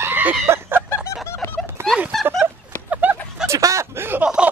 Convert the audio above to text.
Trap!